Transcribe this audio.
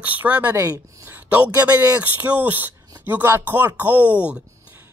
Extremity. Don't give me the excuse you got caught cold.